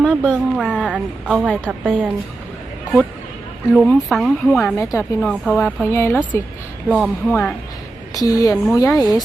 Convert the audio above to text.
มาเบิ่งว่าอันเอาไว้ถ้าไปอัน ขุด หลุมฝังหัวแม่จ้ะพี่น้องเพราะว่าพ่อใหญ่เลาสิล้อมหัว ที่อันหมู่ยายเอ